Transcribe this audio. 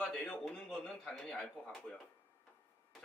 내려오는 거는 당연히 알 것 같고요.